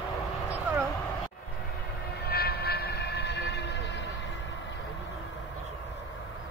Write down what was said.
কি করো?